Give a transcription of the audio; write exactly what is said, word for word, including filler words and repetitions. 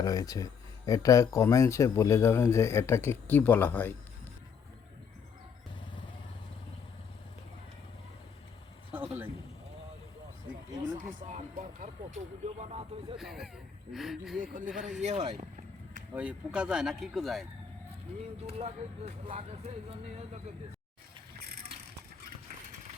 রয়েছে। এটা কমেন্টসে বলে যাবেন যে এটাকে কি বলা হয়। এগুলো কি এগুলো কি ইয়ে করলে পরে ইয়ে হয়, ওই পোকা যায় না কি যায়? লাগে লাগেছে, এই জন্যই।